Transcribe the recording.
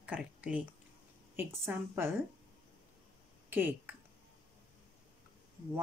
Correctly. Example, cake.